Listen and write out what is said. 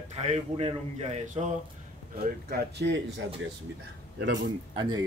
달구네 농장에서 별까치 인사드렸습니다. 여러분 안녕히.